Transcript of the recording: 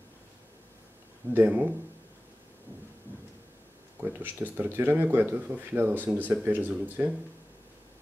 Демо, което ще стартираме, което е в 1080p резолюция.